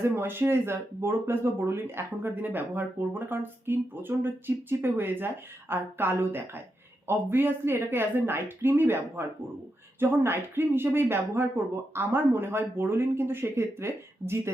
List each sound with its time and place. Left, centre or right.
0.0 s speech: right